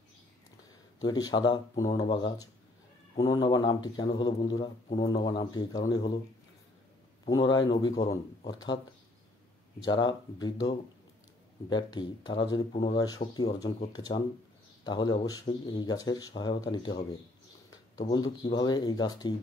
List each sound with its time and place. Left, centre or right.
1.0 s speech: centre
7.2 s speech: centre
9.8 s speech: centre
18.1 s speech: centre